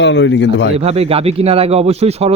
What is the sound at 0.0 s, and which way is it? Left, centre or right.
Speech, left.